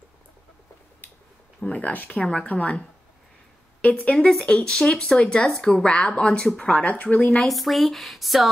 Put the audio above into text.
Oh my gosh, camera, come on. It's in this 8 shape, so it does grab onto product really nicely. So